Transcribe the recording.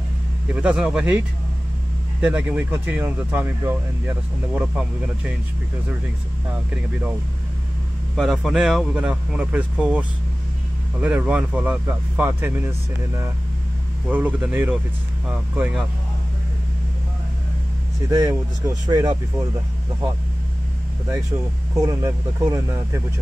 If it doesn't overheat, then again we continue on the timing belt and the other and the water pump we're going to change because everything's getting a bit old. But for now, I'm going to press pause. I'll let it run for like about 5-10 minutes, and then we'll look at the needle if it's going up. See there, we'll just go straight up before the hot, but the actual coolant level, the coolant temperature.